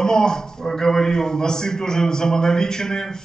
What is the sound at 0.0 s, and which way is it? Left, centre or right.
Speech, left.